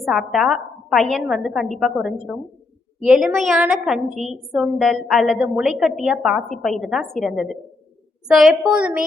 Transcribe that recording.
சாப்பிட்டா பயன் வந்து கண்டிப்பாக குறைஞ்சிரும். எளிமையான கஞ்சி, சுண்டல் அல்லது முளைக்கட்டிய பாசிப்பயிறு தான் சிறந்தது. ஸோ எப்போதுமே.